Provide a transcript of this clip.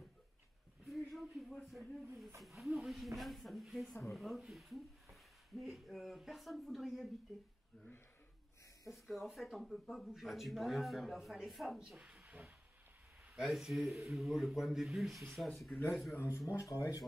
Tous les gens qui voient ce lieu disent c'est vraiment original, ça me plaît, ça me botte et tout. Mais personne ne voudrait y habiter. Parce qu'en fait, on ne peut pas bouger les Ah, tu peux rien faire. meubles, enfin les femmes surtout. Ouais. Ouais, le problème des bulles, c'est ça, c'est que là, en ce moment, je travaille sur